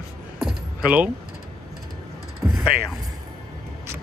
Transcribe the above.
Hello? Bam.